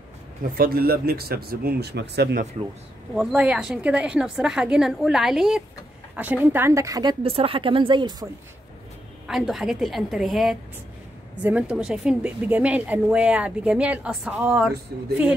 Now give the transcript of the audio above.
إحنا بفضل الله بنكسب زبون، مش مكسبنا فلوس. والله عشان كده إحنا بصراحة جينا نقول عليك، عشان انت عندك حاجات بصراحة كمان زي الفل. عنده حاجات الانتريهات زي ما أنتم شايفين بجميع الأنواع بجميع الأسعار. بص، وده فيه.